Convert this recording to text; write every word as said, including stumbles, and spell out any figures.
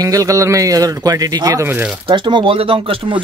Single colour में अगर quantity चाहिए हाँ तो मिल जाएगा। कस्टमर बोल देता हूँ, कस्टमर।